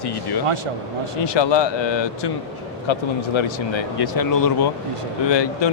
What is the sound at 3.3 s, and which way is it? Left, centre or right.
Speech, left.